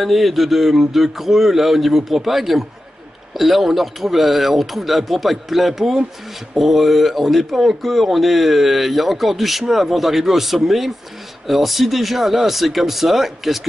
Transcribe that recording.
Années de creux là au niveau propag. Là, on trouve la propag plein pot. On n'est pas encore, il y a encore du chemin avant d'arriver au sommet. Alors si déjà là c'est comme ça, qu'est-ce que